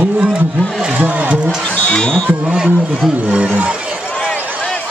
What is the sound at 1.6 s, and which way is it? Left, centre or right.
Speech, left.